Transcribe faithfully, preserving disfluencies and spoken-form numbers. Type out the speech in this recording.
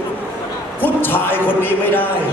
ผู้ชายคนนี้ไม่ได้